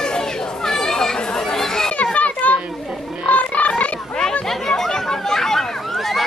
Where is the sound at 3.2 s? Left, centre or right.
Left.